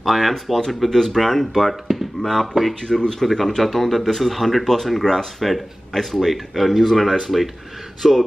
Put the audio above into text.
I am sponsored with this brand, but मैं आपको एक चीज़ ज़रूर इसमें दिखाना चाहता हूँ that this is 100% grass fed isolate, New Zealand isolate. So.